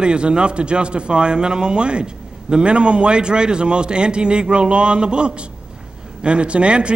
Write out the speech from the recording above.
Is enough to justify a minimum wage. The minimum wage rate is the most anti-Negro law on the books. And it's an anti